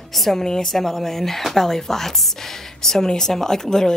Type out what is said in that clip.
So many Sam Edelman belly flats. So many Sam, like literally.